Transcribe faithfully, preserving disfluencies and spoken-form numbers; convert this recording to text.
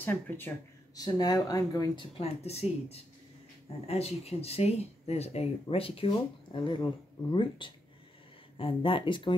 Temperature. So now I'm going to plant the seeds. And as you can see, there's a reticule, a little root, and that is going